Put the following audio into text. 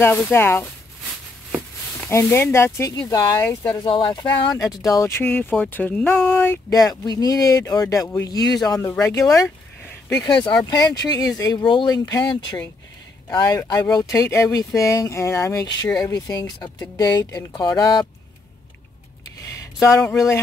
I was out. And then that's it, you guys. That is all I found at the Dollar Tree for tonight that we needed or that we use on the regular, because our pantry is a rolling pantry. I rotate everything and I make sure everything's up to date and caught up. So I don't really